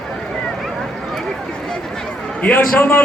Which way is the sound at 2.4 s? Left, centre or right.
Left.